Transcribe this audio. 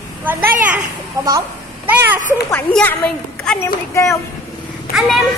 Và đây là quả bóng. Đây là xung quanh nhà mình. Anh em thấy ghê không? Anh em.